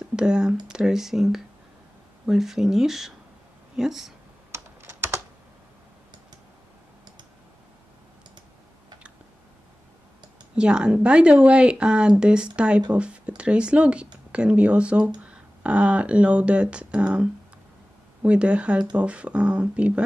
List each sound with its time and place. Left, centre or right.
0.0 s speech: centre
4.5 s typing: right
10.5 s speech: centre